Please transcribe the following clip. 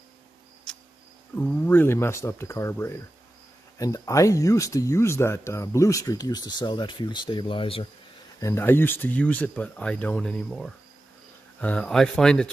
Really messed up the carburetor. And I used to use that. Bluestreak used to sell that fuel stabilizer. And I used to use it, but I don't anymore. I find it's